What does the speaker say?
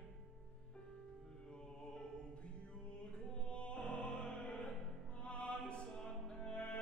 Blow, bugle, answer.